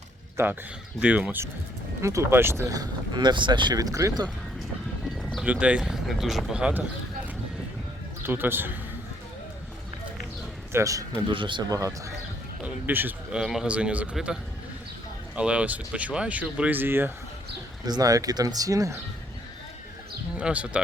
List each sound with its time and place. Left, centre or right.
0.4 s a man's voice: right
0.9 s speech: centre
2.0 s a man's voice: right
2.6 s speech: right
5.5 s speech: centre
8.2 s a man's voice: right
10.7 s speech: right
11.6 s speech: right
12.6 s speech: right
13.3 s speech: centre
13.7 s speech: centre
15.4 s speech: centre
17.8 s speech: right
20.3 s speech: centre